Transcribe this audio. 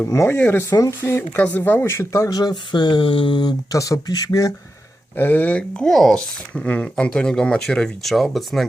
Moje rysunki ukazywały się także w czasopiśmie Głos Antoniego Macierewicza, obecnego